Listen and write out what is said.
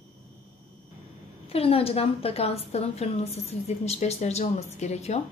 Fırını önceden mutlaka ısıtalım. Fırının ısısı 175 derece olması gerekiyor.